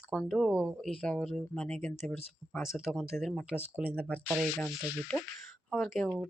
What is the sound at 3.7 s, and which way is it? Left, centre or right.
Speech, right.